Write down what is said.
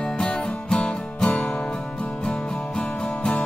(no speech)